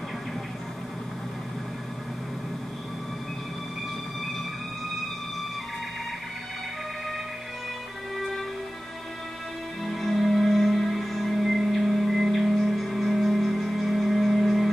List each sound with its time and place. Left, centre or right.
8.2 s music: centre
9.8 s music: centre